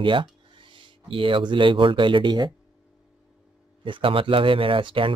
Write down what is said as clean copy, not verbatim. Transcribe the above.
गया। ये auxiliary volt का एलईडी है, इसका मतलब है मेरा स्टैंड।